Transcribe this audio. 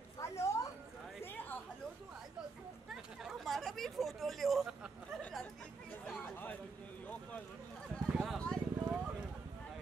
Hello, say hello to us also. हमारा भी photo लो रणवीर के साथ। I know.